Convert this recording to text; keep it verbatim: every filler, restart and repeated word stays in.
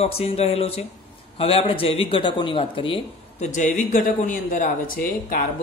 Oxygen રહેલો છે. હવે આપણે જૈવિક ઘટકોની વાત કરીએ તો જૈવિક ઘટકોની અંદર આવે છે કાર્બો.